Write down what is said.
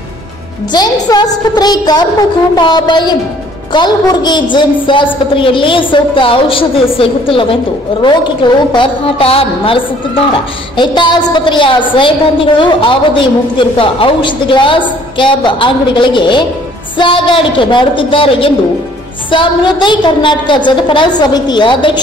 James ಆಸ್ಪತ್ರೆ ಕರ್ಮಕಾಂಡ ಬಯಲು. Kalaburagi James ಆಸ್ಪತ್ರೆಯಲ್ಲಿ ಸೂಕ್ತ ಔಷಧಿ ಸಿಗುತ್ತಿಲ್ಲವೆಂದು ರೋಗಿಗಳು ಪರದಾಟ ನಡೆಸುತ್ತಿದ್ದಾರೆ. ಇತ್ತ ಆಸ್ಪತ್ರೆಯ ಸಿಬ್ಬಂದಿಗಳು ಅವಧಿ ಮುಗಿದಿರುವ ಔಷಧಿಗಳ ಕ್ಯಾಬ್ ಅಂಗಡಿಗಳಿಗೆ ಸಾಗಾಣಿಕೆ ಮಾಡುತ್ತಿದ್ದಾರೆ ಎಂದು ಸಮೃದ್ಧಿ ಕರ್ನಾಟಕ ಜನಪರ ಸಮಿತಿಯ ಅಧ್ಯಕ್ಷ.